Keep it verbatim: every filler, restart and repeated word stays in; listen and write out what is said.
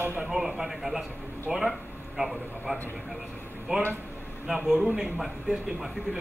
Όταν όλα πάνε καλά σε αυτή τη χώρα, κάποτε θα πάνε όλα καλά σε αυτή τη χώρα, να μπορούν οι μαθητές και οι μαθήτριες.